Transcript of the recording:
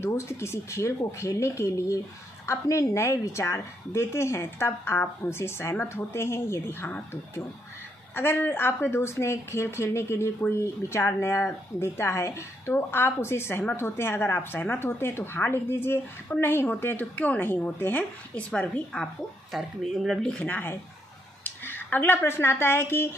दोस्त किसी खेल को खेलने के लिए अपने नए विचार देते हैं तब आप उनसे सहमत होते हैं, यदि हाँ तो क्यों? अगर आपके दोस्त ने खेल खेलने के लिए कोई विचार नया देता है तो आप उसे सहमत होते हैं। अगर आप सहमत होते हैं तो हाँ लिख दीजिए, और नहीं होते हैं तो क्यों नहीं होते हैं, इस पर भी आपको तर्क मतलब लिखना है। अगला प्रश्न आता है कि।